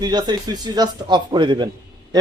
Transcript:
Switch আছে, এই সুইচটি জাস্ট অফ করে দিবেন।